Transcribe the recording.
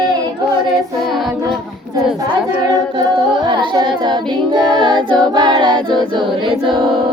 गोरे संग, जसा झळकतो आरशाचा भिंग, जो बाळा जो जो रे जो.